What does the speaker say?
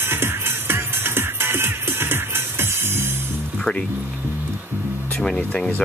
Pretty too many things.